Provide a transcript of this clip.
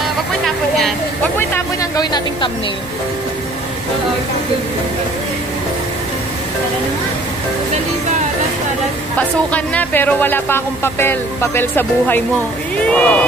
Wag mo itapon yan. Wag mo itapon yan, gawin nating thumbnail. Pasukan na, pero wala pa akong papel. Papel sa buhay mo.